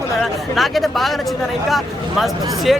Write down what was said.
నాకైతే బాగా నచ్చింది అన్న. ఇంకా మస్తు.